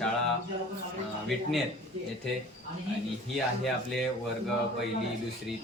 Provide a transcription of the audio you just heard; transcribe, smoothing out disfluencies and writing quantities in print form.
शाळा विटनेर येथे आणि ही आहे आपले वर्ग पहिली, दुसरी.